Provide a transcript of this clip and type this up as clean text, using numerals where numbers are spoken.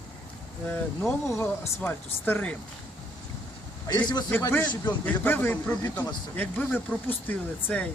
Нового асфальту старим. А если вы сыпаете щебенку, яка потом, яка у вас Якби ви пропустили цей.